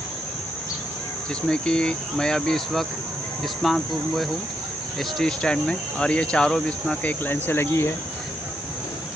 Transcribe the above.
जिसमें कि मैं अभी इस वक्त इस्मानपुर में हूँ, ST stand में, और ये चारों बिस्मार्क एक लाइन से लगी है।